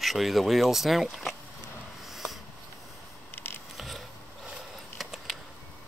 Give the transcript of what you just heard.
Show you the wheels now.